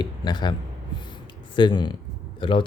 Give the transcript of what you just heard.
นะครับ ซึ่งเรา